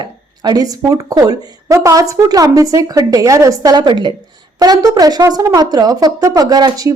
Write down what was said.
2.5 फूट खोल व 5 फूट लांबीचे खड्डे या रस्त्याला पडलेत, परंतु प्रशासन मात्र फक्त पगाराची.